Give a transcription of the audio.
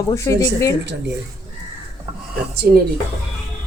অবশ্যই দেখবেন। চিনির।